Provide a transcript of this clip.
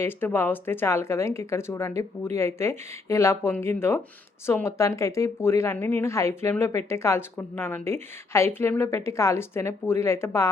Taste బాగా వస్తే చాలు కదా. ఇంక ఇక్కడ చూడండి పూరి అయితే ఎలా పొంగిందో. సో మొత్తానికైతే ఈ పూరీలన్నీ నేను హై ఫ్లేమ్లో పెట్టే కాల్చుకుంటున్నానండి. హై ఫ్లేమ్లో పెట్టి కాలిస్తేనే పూరీలు అయితే బాగా.